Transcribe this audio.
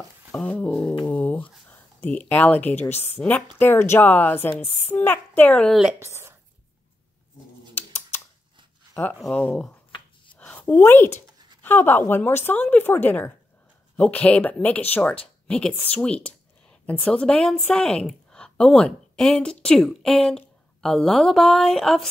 Oh, the alligators snapped their jaws and smacked their lips. Uh-oh. Wait! How about one more song before dinner? Okay, but make it short. Make it sweet. And so the band sang. A one and a two and a lullaby of